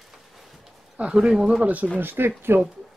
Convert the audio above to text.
古いものから処分して、今日。